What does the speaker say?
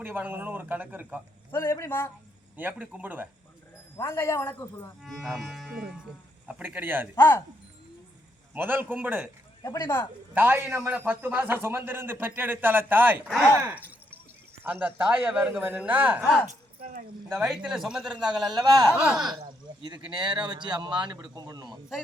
எப்படி வணங்கணும்னு ஒரு கணக்கு இருக்கும். சொல்லு எப்படிமா? நீ எப்படி கும்பிடுவ? வாங்க ஐயா வணக்கம் சொல்லுவேன். ஆமா, அப்படி கிடையாது. முதல் கும்பிடு. எப்படிமா? தாய் நம்மள 10 மாசம் சுமந்திருந்து பெற்றெடுத்தால தாய், அந்த தாயை வணங்க வேணும்னா இந்த வயித்துல சுமந்திருந்தாங்க அல்லவா, இதுக்கு நேரா வச்சு அம்மான்னு இப்படி கும்பிடணுமா? சரி.